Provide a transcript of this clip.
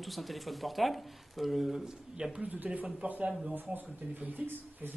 Tous un téléphone portable. Il y a plus de téléphones portables en France que de téléphones fixes.